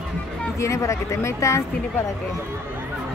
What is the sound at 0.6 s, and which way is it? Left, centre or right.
A woman's voice, left.